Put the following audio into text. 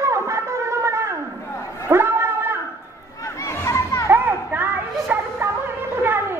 Satu dulu menang. Ulang, ulang, ulang. Nah ini garis kamu ini punya nih.